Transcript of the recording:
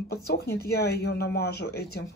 Подсохнет, я ее намажу этим.